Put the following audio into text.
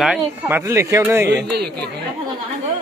माथो लेखायावनो होयो।